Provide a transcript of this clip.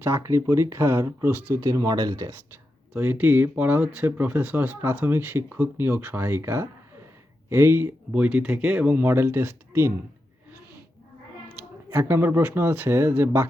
চাকরি পরীক্ষার প্রস্তুতির মডেল টেস্ট। তো এটি পড়া হচ্ছে প্রফেসর প্রাথমিক শিক্ষক নিয়োগ সহায়িকা এই বইটি থেকে এবং মডেল টেস্ট 3। 1 নম্বর প্রশ্ন আছে যে।